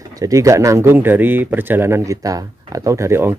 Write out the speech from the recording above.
Jadi gak nanggung dari perjalanan kita atau dari ongkir.